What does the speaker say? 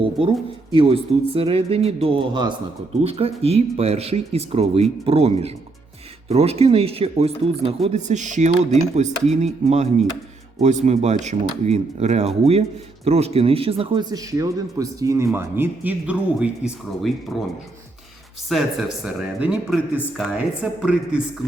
Опору, і ось тут всередині дугогасна котушка і перший іскровий проміжок. Трошки нижче, ось тут знаходиться ще один постійний магніт. Ось ми бачимо, він реагує. Трошки нижче знаходиться ще один постійний магніт і другий іскровий проміжок. Все це всередині притискається притискним.